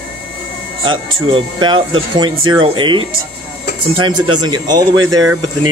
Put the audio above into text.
Up to about the 0.08. Sometimes it doesn't get all the way there, but the